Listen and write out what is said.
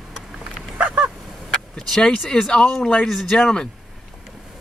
The chase is on, ladies and gentlemen.